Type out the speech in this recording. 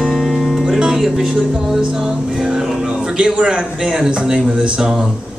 What did we officially call this song? Man, I don't know. Forget Where I've Been is the name of this song.